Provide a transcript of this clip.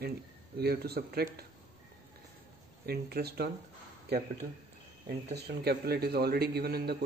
And we have to subtract interest on capital. Interest on capital, it is already given in the